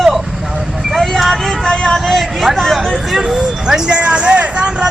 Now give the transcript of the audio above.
చేయాలి, చేయాలి. గీతాంజలి సీడ్స్ బంద్ చేయాలి. కిసాన్.